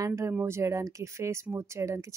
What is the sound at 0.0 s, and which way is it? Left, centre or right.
Speech, right.